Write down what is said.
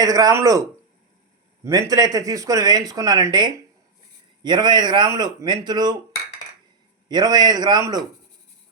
5 గ్రాములు మెంతులు అయితే తీసుకొని వేయించుకున్నానండి. 25 గ్రాములు మెంతులు, 25 గ్రాములు.